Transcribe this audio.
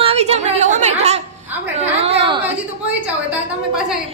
આવી જાવ ને એટલે અમે આપણે ઢાંકે, અમે હજી તો પહોંચ્યા હોય ત્યાં તમે પાછા.